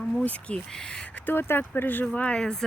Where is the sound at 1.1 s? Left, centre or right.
Left.